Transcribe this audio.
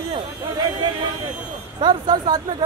Sir sir साथ में।